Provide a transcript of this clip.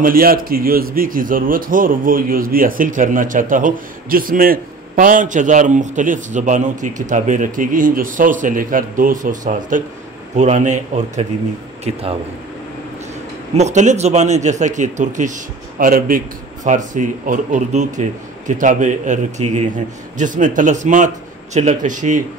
अमलियात की USB की ज़रूरत हो और वो USB हासिल करना चाहता हो, जिसमें 5000 मुख्तलिफ़ ज़बानों की किताबें रखी गई हैं, जो 100 से लेकर 200 साल तक पुराने और कदीमी किताब हैं। मुख्तलिफ़ ज़बानें जैसा कि तुर्किश, अरबिक, फ़ारसी और उर्दू के किताबें रखी गई हैं, जिसमें तलस्मात, चिल्लाकशी।